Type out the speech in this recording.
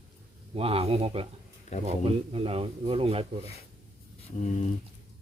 หัวหาหัวหกละ ครับผม บอกคนนั่นเราว่าลงหลายตัวแล้ว อืม